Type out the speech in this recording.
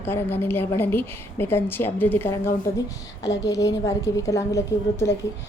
కరంగా నిలబడండి. మీకు మంచి అభివృద్ధికరంగా ఉంటుంది. అలాగే లేని వారికి, వికలాంగులకి, వృద్ధులకి.